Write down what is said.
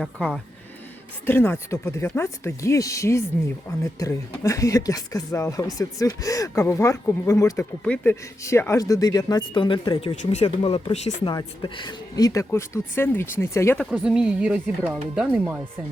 Яка з 13 по 19 діє 6 днів, а не 3, як я сказала. Ось цю кавоварку ви можете купити ще аж до 19.03. Чомусь я думала про 16. І також тут сендвічниця. Я так розумію, її розібрали, да? Немає.